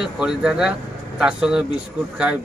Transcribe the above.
খরিদ্দাররা তার সঙ্গে বিস্কুট খায়।